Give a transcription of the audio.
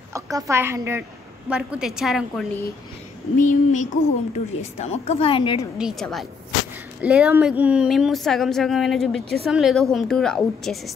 ఒక 500 వరకు తెచ్చారనుకోండి, మేము మీకు హోమ్ టూర్ చేస్తాం. ఒక 500 రీచ్ అవ్వాలి, లేదా మీకు మేము సగం సగమైనా చూపించేస్తాం, లేదా home tour out చేసేస్తాం.